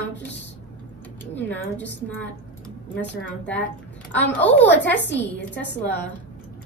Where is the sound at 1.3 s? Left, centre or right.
Centre.